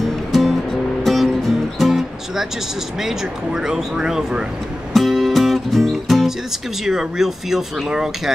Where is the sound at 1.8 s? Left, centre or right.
Centre.